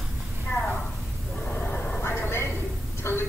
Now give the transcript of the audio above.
No. I command you, turn the